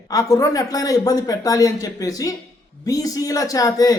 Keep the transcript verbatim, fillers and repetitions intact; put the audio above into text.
ఆ కుర్రోడిని ఎట్లయినా ఇబ్బంది పెట్టాలి అని చెప్పేసి బీసీల చేతే.